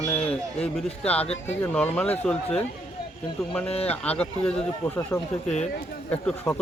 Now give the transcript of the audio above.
মানে এই ব্রিজটা আগের থেকে নর্মালে চলছে, কিন্তু মানে আগের থেকে যদি প্রশাসন থেকে একটু।